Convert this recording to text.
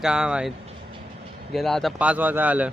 काय माहीत. गेला आता 5 वाजा आलं.